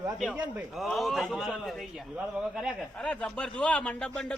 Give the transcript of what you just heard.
થઈ ગયા ને ભાઈ? હો, સુખ શાંતિ થઈ ગયા. વિવાહ વગર કર્યા કે? અરે જબ્બર જુઓ આ મંડપ બંડપ.